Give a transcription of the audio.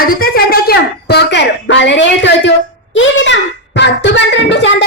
അടുത്ത ചന്തയ്ക്കും പോക്കർ വളരെ തോറ്റു. ഈ വിധം 10-12 ചന്ത.